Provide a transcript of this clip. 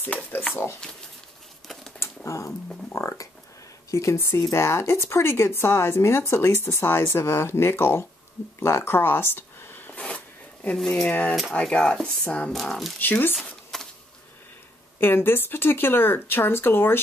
See if this will work. You can see that. It's pretty good size. I mean, that's at least the size of a nickel crossed. And then I got some shoes. And this particular Charms Galore.